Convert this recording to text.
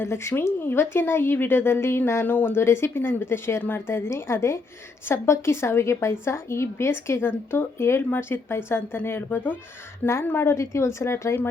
ಲಕ್ಷ್ಮಿ. ಇವತ್ತಿನ ಈ ವಿಡಿಯೋದಲ್ಲಿ ನಾನು ಒಂದು ರೆಸಿಪಿನ ನಿಮ್ಮ ಜೊತೆ ಶೇರ್ ಮಾಡ್ತಾ ಇದ್ದೀನಿ. ಅದೇ ಸಬ್ಬಕ್ಕಿ ಸಾವಿಗೆ ಪಾಯಸ. ಈ ಬೇಸಿಗೆಗಂತೂ ಏಳು ಮಾಡಿಸಿದ ಪಾಯಸ ಅಂತಲೇ ಹೇಳ್ಬೋದು. ನಾನು ಮಾಡೋ ರೀತಿ ಒಂದು ಸಲ ಟ್ರೈ ಮಾಡಿ.